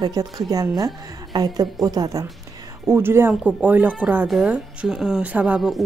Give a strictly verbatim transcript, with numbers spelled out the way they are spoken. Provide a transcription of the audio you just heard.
Harakat qilganini aytib o'tadi. U juda yam ko'p oila quradi, sababi u.